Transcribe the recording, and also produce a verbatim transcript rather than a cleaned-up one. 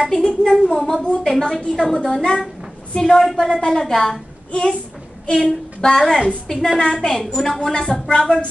Tinignan mo mabuti, makikita mo doon na si Lord pala talaga is in balance. Tignan natin, unang-una sa Proverbs.